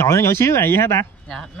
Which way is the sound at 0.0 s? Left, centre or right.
Left.